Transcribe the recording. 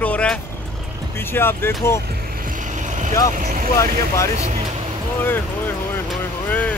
हो रहा है। पीछे आप देखो क्या खुशबू आ रही है बारिश की। ओए होए होए होए होए।